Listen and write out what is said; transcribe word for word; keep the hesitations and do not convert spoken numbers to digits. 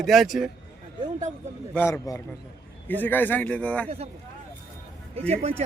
द्यायचे? देऊन टाकू कमी. बर बर बर हिचे काय सांगितले दादा? हिचे पंच्याहत्तर.